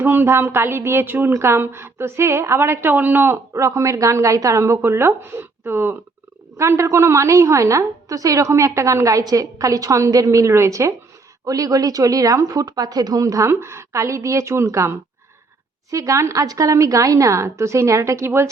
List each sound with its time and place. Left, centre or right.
0.0 s a woman's voice: right